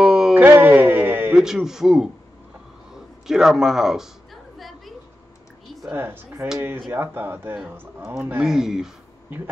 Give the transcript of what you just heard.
Crazy. Bitch, you fool. Get out of my house. That's crazy. I thought that was on that. Leave. You